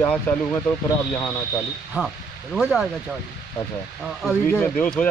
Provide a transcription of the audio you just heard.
यहाँ चालू हुए तो फिर अब यहाँ आना चालू? हाँ, फिर हो जाएगा चालू। अच्छा। हाँ, अभी बीच में बेहोश हो।